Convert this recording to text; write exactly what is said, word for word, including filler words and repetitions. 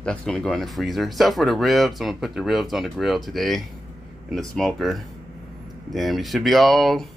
That's gonna go in the freezer. Except for the ribs, I'm gonna put the ribs on the grill today in the smoker. Then we should be all